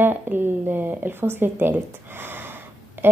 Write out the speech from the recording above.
الفصل الثالث.